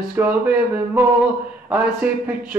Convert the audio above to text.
Skull with a mole. I see pictures.